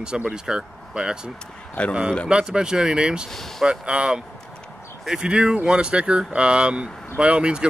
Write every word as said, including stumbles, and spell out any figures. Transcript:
Somebody's car by accident. Uh, I don't know who that was. Not to mention any names, but um, if you do want a sticker, um, by all means get